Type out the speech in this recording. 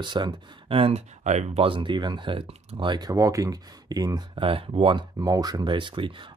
And I wasn't even like walking in one motion basically.